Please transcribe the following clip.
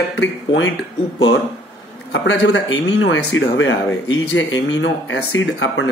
Electric point ઉપર આપણા જે બધા એમિનો એસિડ હવે આવે, એ જે એમિનો એસિડ આપણને.